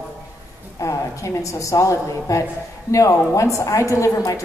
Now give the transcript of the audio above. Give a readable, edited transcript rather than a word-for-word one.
Came in so solidly. But no, once I deliver my